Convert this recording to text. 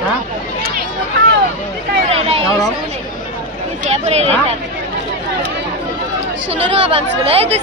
गोजाया बोरायरायथार। सोनो रोङाबा मिथिगौलै।